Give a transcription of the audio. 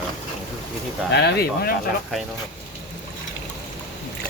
นี่คือวิธีการ ได้แล้วพี่ ขั้นตอนการล้างไข่เนาะครับ